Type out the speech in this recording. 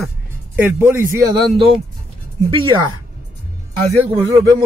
El policía dando vía. Así es como nosotros vemos.